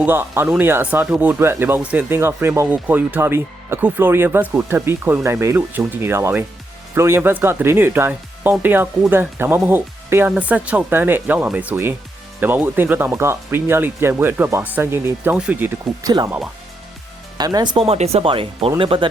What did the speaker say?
ကအာနိုနေယာအစားထိုးဖို့အတွက်လီဗာကူဆင်အသင်းကဖရင်ပေါင်ကိုခေါ်ယူထားပြီးအခု Florian Wirtz ကိုထပ်ပြီးခေါ်ယူနိုင်မယ်လို့ယုံကြည်နေတာပါပဲ။ Florian Wirtz ကသတင်းတွေအတိုင်းပေါင်109သန်းဒါမှမဟုတ်126သန်းနဲ့ရောက်လာမယ်ဆိုရင်လီဗာပူးအသင်းအတွက်သာမကပရီးမီးယားလိပြိုင်ပွဲအတွက်ပါစံချိန်တင်ပြောင်းရွှေ့ကြေးတစ်ခုဖြစ်လာမှာပါ။ M9 Sport မှာတင်ဆက်ပါတယ်ဘောလုံးနဲ့ပတ်သက်